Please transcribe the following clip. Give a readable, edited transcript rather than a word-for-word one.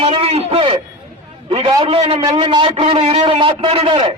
ಮನವಿ ಇಷ್ಟೇ. ಈಗಾಗಲೇ ನಮ್ಮೆಲ್ಲ ನಾಯಕರುಗಳು, ಹಿರಿಯರು ಮಾತನಾಡಿದ್ದಾರೆ.